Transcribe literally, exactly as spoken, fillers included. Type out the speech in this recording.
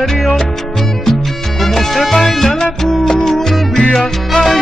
Cómo se baila la cumbia. Ay.